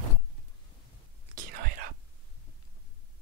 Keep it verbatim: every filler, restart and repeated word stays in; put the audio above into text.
木のえら。